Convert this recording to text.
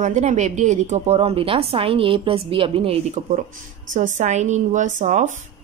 வந்து நம்ம எப்படி எழுதிக்க போகிறோம் அப்படின்னா, சைன் ஏ ப்ளஸ் பி அப்படின்னு எழுதிக்க போகிறோம். So sine inverse of